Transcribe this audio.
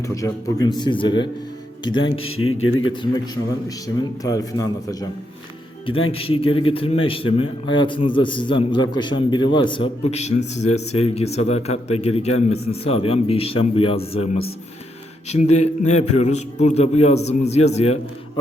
Hoca bugün sizlere giden kişiyi geri getirmek için olan işlemin tarifini anlatacağım. Giden kişiyi geri getirme işlemi, hayatınızda sizden uzaklaşan biri varsa bu kişinin size sevgi, sadakatle geri gelmesini sağlayan bir işlem bu yazdığımız. Şimdi ne yapıyoruz? Burada bu yazdığımız yazıya